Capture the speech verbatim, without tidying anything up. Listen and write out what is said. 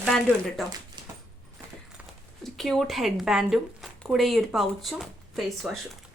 ബാൻഡും ഉണ്ട് കേട്ടോ. ഒരു ക്യൂട്ട് ഹെഡ് ബാൻഡും കൂടെ ഈ ഒരു പൗച്ചും ഫേസ് വാഷും.